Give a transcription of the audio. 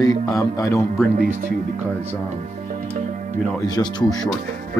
I don't bring these to you because you know, it's just too short.